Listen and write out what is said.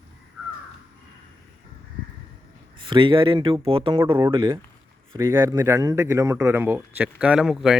Sreekaryam to Pothencode റോഡിൽ ശ്രീകാര്യത്തിന് 2 kilometre വരുമ്പോൾ ചെക്കാലമുക്ക്.